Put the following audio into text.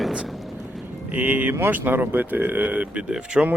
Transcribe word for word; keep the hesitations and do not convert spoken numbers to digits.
І можна робити е, біди. В чому